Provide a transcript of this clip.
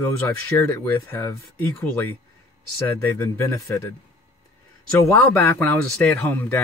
Those I've shared it with have equally said they've been benefited. So a while back when I was a stay-at-home dad,